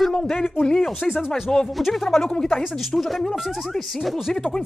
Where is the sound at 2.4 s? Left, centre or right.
Left.